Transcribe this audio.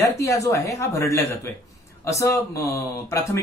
विद्यार्थी हा जो आहे हा भरडला जातोय असं प्राथमिक.